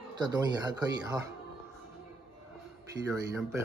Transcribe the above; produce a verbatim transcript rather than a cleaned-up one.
这东西还可以哈，啤酒已经备。